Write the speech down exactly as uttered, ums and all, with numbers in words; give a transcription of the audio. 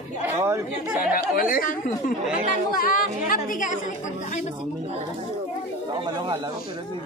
All. Sana all eh. Ang mo ah, tiga sa likod ay basi mo. Ako balong alam pero.